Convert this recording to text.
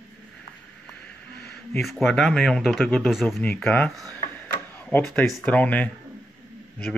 I wkładamy ją do tego dozownika od tej strony, żeby